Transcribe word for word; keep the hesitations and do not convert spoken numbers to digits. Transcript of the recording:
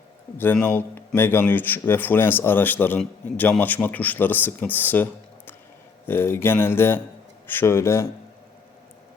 Renault Megane üç ve Fluence araçların cam açma tuşları sıkıntısı e, genelde şöyle.